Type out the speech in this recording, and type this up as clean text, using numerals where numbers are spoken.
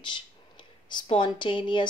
Spontaneous.